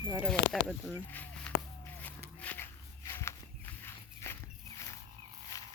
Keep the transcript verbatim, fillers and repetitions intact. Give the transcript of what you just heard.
મારે બતાડો તમને.